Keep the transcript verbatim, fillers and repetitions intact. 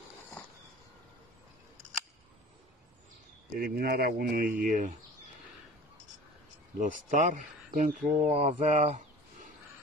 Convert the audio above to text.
Eliminarea unui lăstar pentru a avea.